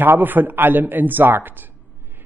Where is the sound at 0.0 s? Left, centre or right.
Right.